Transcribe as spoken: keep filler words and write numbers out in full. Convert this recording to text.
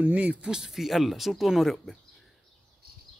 Ni fus fi Allah, surtout ono rewɓe.